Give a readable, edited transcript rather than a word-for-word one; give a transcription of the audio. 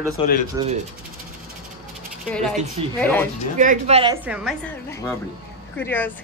Da sua orelha, pra você ver. Verdade, verdade. Pior que parece mesmo, mas abre. Vou abrir. Curioso.